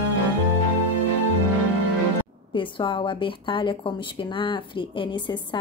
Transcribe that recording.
Pessoal, a bertalha como espinafre é necessário.